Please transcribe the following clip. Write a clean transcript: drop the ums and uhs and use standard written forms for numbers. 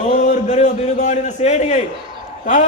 ಗರಿವ ಬಿರುಗಾಡಿನ ಸೇಡಿಗೆ.